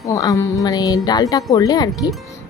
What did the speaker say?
মানে ডালটা করলে আর কি।